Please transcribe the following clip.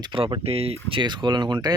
Property చేసుకోవాలనుకుంటే.